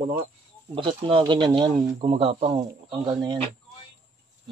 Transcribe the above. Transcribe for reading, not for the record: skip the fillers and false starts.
Basta't na ganyan na yan, gumagapang, tanggal na yan.